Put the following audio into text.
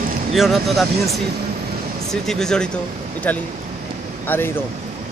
Leonardo da ভিঞ্চির স্মৃতি বিজড়িত Italy আর এই রোম।